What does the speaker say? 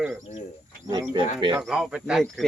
เออ เลข 88 เขาไปตัด เลข